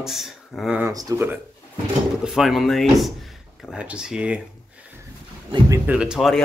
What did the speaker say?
Still got to put the foam on these. Couple of hatches here. Need a bit of a tidy.